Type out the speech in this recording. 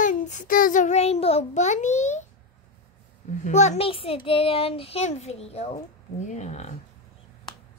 There's a rainbow bunny. What makes it did on him video? Yeah.